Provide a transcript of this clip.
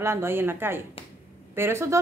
Hablando ahí en la calle. Pero esos dos.